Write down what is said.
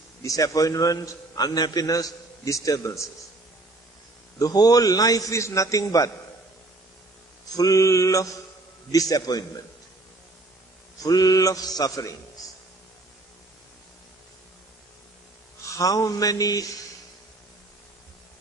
Disappointment, unhappiness, disturbances. The whole life is nothing but full of disappointment, full of sufferings. How many